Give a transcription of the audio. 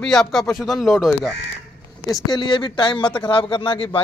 भी आपका पशुधन लोड होएगा। इसके लिए भी टाइम मत खराब करना कि भाई।